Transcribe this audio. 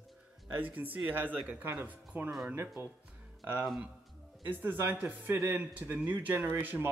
As you can see, it has like a kind of corner or nipple. It's designed to fit into the new generation